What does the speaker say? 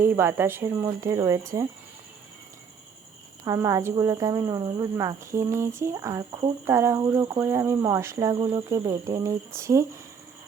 এই বাতাসের মধ্যে রয়েছে। আর মাছগুলোকে আমি নুন হলুদ মাখিয়ে নিয়েছি। আর খুব তাড়াহুড়ো করে আমি মশলাগুলোকে বেটে নিচ্ছি।